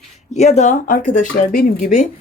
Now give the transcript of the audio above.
Ya da arkadaşlar benim gibi.